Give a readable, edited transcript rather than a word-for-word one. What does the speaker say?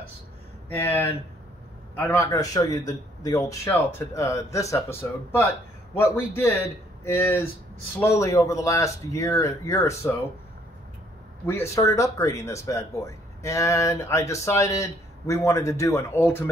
And I'm not going to show you the old shell to this episode, but what we did is slowly over the last year or so, we started upgrading this bad boy. And I decided we wanted to do an ultimate